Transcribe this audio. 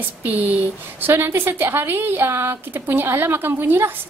SP. So nanti setiap hari kita punya alarm akan bunyilah.